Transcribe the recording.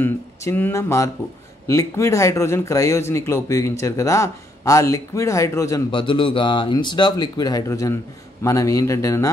చిన్న మార్పు. Liquid hydrogen క్రయోజెనిక్లో ఉపయోగించారు కదా, ఆ లిక్విడ్ హైడ్రోజన్ బదులుగా instead of liquid hydrogen మనం ఏంటంటేనా